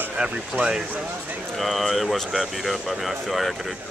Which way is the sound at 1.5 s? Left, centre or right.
Centre.